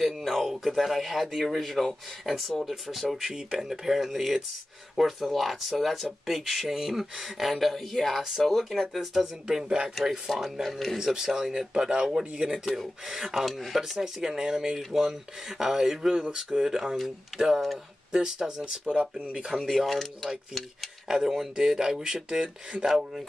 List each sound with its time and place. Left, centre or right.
0.0 s speech: centre
8.2 s speech: centre
8.5 s speech: centre
9.1 s speech: centre
11.0 s speech: centre
12.5 s speech: centre
13.3 s speech: centre
14.8 s speech: centre
18.1 s speech: centre
18.9 s speech: right
19.5 s speech: centre
21.5 s speech: centre